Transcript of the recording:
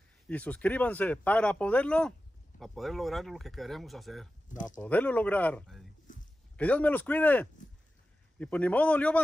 Y suscríbanse para poderlo. Para poder lograr lo que queremos hacer. Para poderlo lograr. Ahí. Que Dios me los cuide. Y pues ni modo, Lioba.